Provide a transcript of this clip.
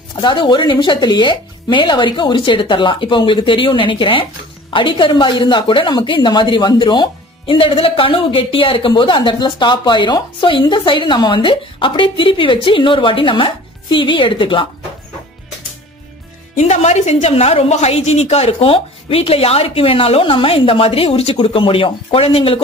அதாவது ஒரு நிமிஷத்திலேயே மேல வரைக்கும் உரிச்சு எடுத்துடலாம். இப்ப உங்களுக்கு தெரியும்னு நினைக்கிறேன். அடிக்கரும்பா இருந்தா கூட நமக்கு இந்த மாதிரி வந்துரும். இந்த இடத்துல கணுவு கெட்டியா இருக்கும்போது அந்த இடத்துல ஸ்டாப் ஆயிரும். சோ இந்த சைடு நம்ம வந்து அப்படியே திருப்பி வச்சு இன்னொரு வாட்டி நம்ம சீவி எடுத்துக்கலாம். இந்த மாதிரி செஞ்சோம்னா ரொம்ப ஹைஜீனிக்கா இருக்கும். வீட்டுல யாருக்கு வேணாலும் நம்ம இந்த மாதிரி உரிச்சு கொடுக்க முடியும். குழந்தைங்களுக்கும்.